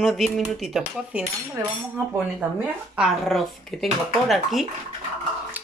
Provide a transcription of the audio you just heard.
Unos 10 minutitos cocinando, le vamos a poner también arroz que tengo por aquí.